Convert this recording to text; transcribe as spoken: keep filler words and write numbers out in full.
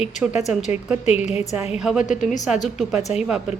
एक छोटा चमचा इतकं तेल घ्यायचं आहे. हवं तर तुम्ही साजूक तुपाचाही वापर.